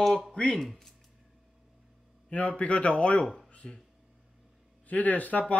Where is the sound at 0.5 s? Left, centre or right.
Centre.